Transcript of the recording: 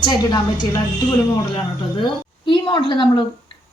ആയിട്ട് ഇടാൻ പറ്റിയുള്ള അടിപൊളി മോഡലാണ് കേട്ടോ ഇത്. ഈ മോഡൽ നമ്മൾ